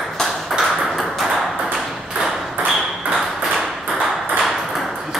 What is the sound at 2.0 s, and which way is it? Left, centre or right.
Ping, centre.